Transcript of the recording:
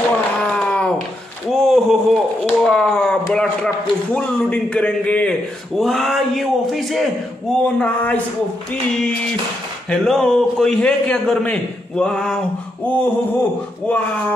वाह, ओ हो, वाह, बड़ा ट्रक को फुल लोडिंग करेंगे। वाह, ये ऑफिस है, वो nice office. Hello, कोई है क्या घर में? वाह, ओ हो, वाह।